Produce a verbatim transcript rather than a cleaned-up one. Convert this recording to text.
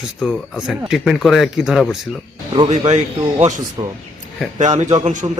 অসুস্থ আছেন, ট্রিটমেন্ট করে কি ধরা পড়ছিল? রবি ভাই একটু অসুস্থ, তাই আমি যখন শুনতে